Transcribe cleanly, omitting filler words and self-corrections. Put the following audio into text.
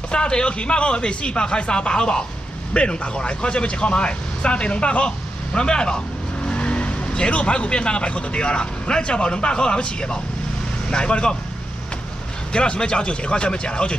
三块落去，莫讲卖400，开300好无？买200块来，看啥物食看觅。三块200块，有人欲爱无？铁路排骨便当的排骨就对啊啦，有咱食无200块，还欲试的无？来，我跟你讲，今仔想欲食，我就一个看啥物食来，我就。